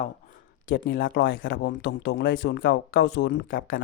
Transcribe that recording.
7นี่หลักร้อยครับผมตรงๆเลย 09 90 กลับกัน